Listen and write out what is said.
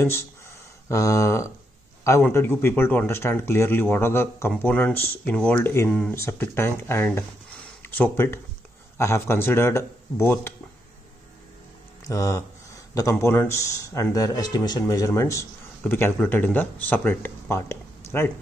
Since I wanted you people to understand clearly what are the components involved in septic tank and soakpit, I have considered both the components and their estimation measurements to be calculated in the separate part, right?